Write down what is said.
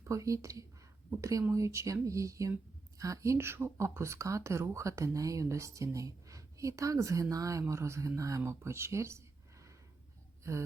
Повітрі, утримуючи її, а іншу опускати, рухати нею до стіни. І так згинаємо, розгинаємо по черзі.